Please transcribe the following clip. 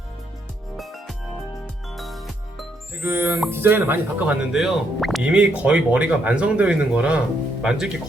지금 디자인을 많이 바꿔봤는데요. 이미 거의 머리가 완성되어 있는 거라 만질 게